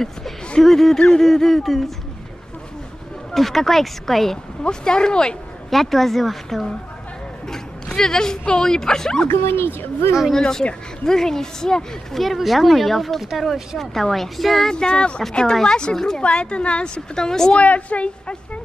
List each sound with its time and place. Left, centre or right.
0.6 s speech: centre
1.2 s speech: centre
3.3 s speech: centre
4.6 s speech: centre
5.7 s speech: centre
9.3 s speech: left
10.3 s speech: centre
14.7 s speech: centre
17.6 s speech: left